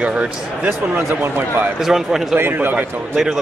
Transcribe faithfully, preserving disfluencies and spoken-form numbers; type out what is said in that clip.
Gigahertz. This one runs at one point five. This one runs at one point five. Later they'll get to Later.